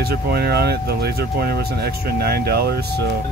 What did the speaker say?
Laser pointer on it. The laser pointer was an extra $9, so.